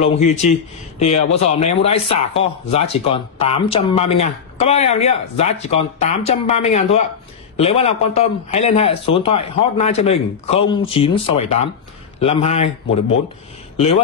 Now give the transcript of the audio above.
Lông Hitachi. Thì bộ sản phẩm này em đã xả kho giá chỉ còn 830 ngàn. Các bác hàng đi ạ, giá chỉ còn 830 ngàn thôi ạ. Nếu bạn nào quan tâm hãy liên hệ số điện thoại hotline cho mình 09678 52 114. Nếu